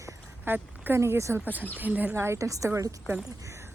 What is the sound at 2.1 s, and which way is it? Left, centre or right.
Speech, right.